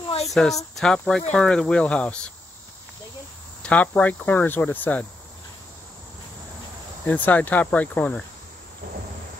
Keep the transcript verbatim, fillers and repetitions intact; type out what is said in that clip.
It says top right corner of the wheelhouse. Top right corner is what it said. Inside top right corner.